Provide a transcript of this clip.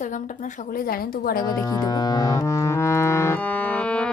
সরগমটা আপনারা সকলেই জানেন, তবু আরেকবার দেখিয়ে দেবো।